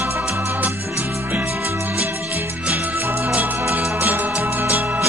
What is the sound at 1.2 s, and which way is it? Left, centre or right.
Music, right.